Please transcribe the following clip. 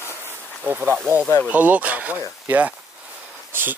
Over that wall there with Oh, look. Barbed wire. Yeah.